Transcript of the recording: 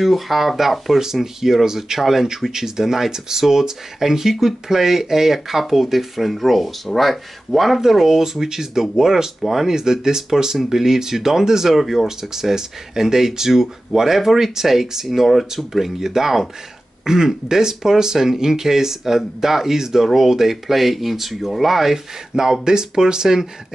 Do have that person here as a challenge, which is the Knight of Swords, and he could play a couple different roles. All right, one of the roles, which is the worst one, is that this person believes you don't deserve your success and they do whatever it takes in order to bring you down. This person, in case that is the role they play into your life, now this person